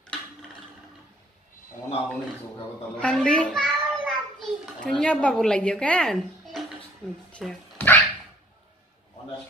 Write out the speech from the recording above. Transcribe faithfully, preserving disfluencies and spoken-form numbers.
তানবি, তুমি আব্বা বলাই কেন? আচ্ছা। অনেক।